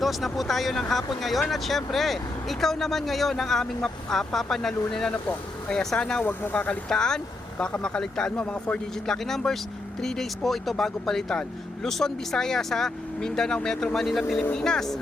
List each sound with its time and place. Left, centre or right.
0.0 s speech: centre
5.1 s speech: left
5.7 s speech: centre
6.2 s speech: left
6.8 s speech: centre
9.0 s speech: centre